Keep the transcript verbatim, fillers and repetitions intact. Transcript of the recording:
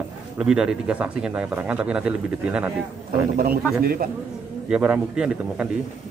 Lebih dari tiga saksi yang keterangan, tapi nanti lebih detailnya nanti. Kalau untuk barang bukti sendiri, Pak? Ya, barang bukti yang ditemukan di